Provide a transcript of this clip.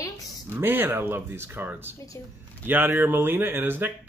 Man, I love these cards. Me too. Yadier Molina and his neck.